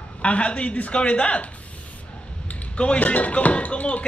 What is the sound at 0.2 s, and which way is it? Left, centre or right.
Speech, left.